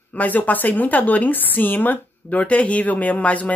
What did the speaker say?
Mas eu passei muita dor em cima, dor terrível mesmo, mais ou menos.